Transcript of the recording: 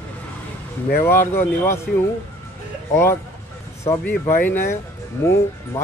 मेवाड़ रो निवासी हूँ और सभी भाई ने मूं।